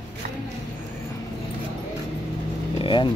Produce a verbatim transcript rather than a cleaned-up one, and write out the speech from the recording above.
Ayan.